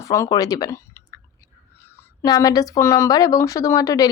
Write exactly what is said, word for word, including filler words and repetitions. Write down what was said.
Confirm করে দিবেন। নাম, address, phone number এবং শুধুমাত্র।